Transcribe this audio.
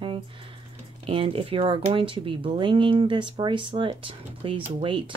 Okay. And if you are going to be blinging this bracelet, please wait